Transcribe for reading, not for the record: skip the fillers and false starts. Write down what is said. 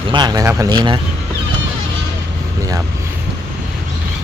มากนะครับคันนี้นะ นี่ครับ